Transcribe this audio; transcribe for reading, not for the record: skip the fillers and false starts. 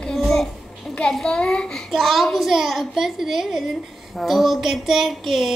कहता है कि आप उसे पैसे दे रहे थे तो वो कहते हैं कि।